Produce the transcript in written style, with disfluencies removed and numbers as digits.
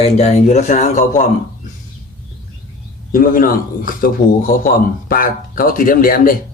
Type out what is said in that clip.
กันใจอยู่ลักษณะของเขาพร้อม เห็นบ่พี่น้องตัวผู้เขาพร้อม ปากเขาสีแหลมๆเด้